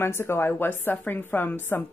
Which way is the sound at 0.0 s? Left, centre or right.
Left.